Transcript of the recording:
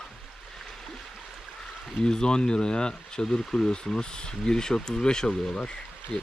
110 liraya çadır kuruyorsunuz. Giriş 35 alıyorlar.